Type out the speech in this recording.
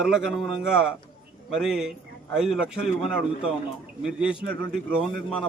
ధరలకు అనుగుణంగా మరి 5 లక్షలు ఇవ్వమని అడుగుతా ఉన్నాం. మీరు చేసినటువంటి గృహ నిర్మాణ.